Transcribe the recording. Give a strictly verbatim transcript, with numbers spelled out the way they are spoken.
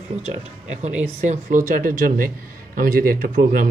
Flow chart. এখন এই same flow চার্টের জন্যে আমি যদি একটা প্রোগ্রাম।